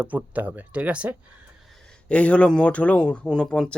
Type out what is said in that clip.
পড়তে হবে, ঠিক আছে? এই হলো মোট হলো 49।